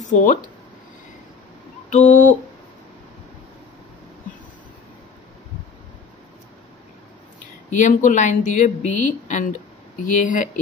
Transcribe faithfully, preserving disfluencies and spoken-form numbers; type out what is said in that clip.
Fourth. तो ये हमको लाइन दी है बी एंड ये है।